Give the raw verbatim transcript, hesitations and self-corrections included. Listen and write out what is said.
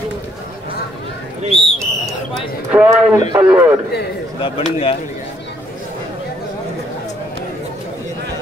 Point Allur. పడిందా?